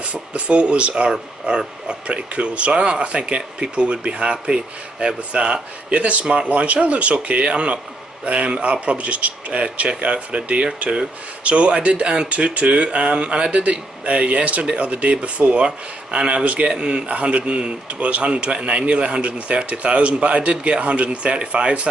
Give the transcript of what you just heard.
The photos are pretty cool, so I think people would be happy with that. Yeah, this SmartLauncher looks okay. I'm not. I'll probably just check it out for a day or two. So I did Antutu, and I did it yesterday or the day before, and I was getting 129, nearly 130,000, but I did get 135,000.